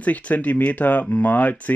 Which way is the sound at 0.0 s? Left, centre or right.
Left.